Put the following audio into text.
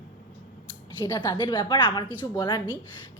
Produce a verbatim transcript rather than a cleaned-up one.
সেটা তাদের ব্যাপার, আমার কিছু বলার নেই।